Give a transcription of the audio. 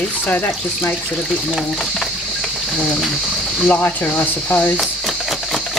So that just makes it a bit more lighter, I suppose.